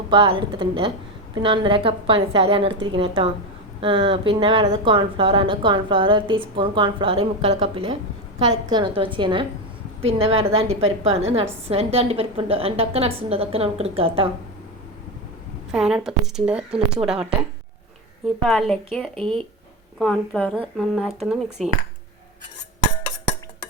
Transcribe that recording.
പാലെടുത്തിട്ടുണ്ട്. പിന്നെ 1.5 കപ്പ് പഞ്ചസാരയാണ് എടുത്തിരിക്കുന്നത് കേട്ടോ. പിന്നെ വേണ്ടത് കോൺഫ്ലവറാണ്. Cornflour teaspoon cornflour 3/4 കപ്പിൽ കലക്കുകയാണ് കേട്ടോ ചെയ്യണേ. പിന്നെ വേണ്ടത് അണ്ടിപ്പരിപ്പാണ്. നട്ട്സ്, എന്റെ അണ്ടിപ്പരിപ്പുണ്ട്, എന്തൊക്കെ നട്ട്സ് ഉണ്ടോ അതൊക്കെ നമുക്ക് എടുക്കാം കേട്ടോ. ഫാൻ അടുപ്പത്ത് വെച്ചിട്ടുണ്ട്, ഒന്ന് ചൂടാവട്ടെ. ഈ പാലിലേക്ക് ഈ കോൺഫ്ലവർ നന്നായിട്ടൊന്ന് മിക്സ് ചെയ്യാം.